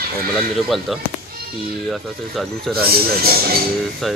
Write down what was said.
मला निरोप आला होता की असं असं साजून सर आलेलं आहे आणि.